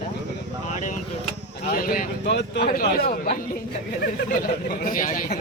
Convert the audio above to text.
ఆడే ఉంటాడు.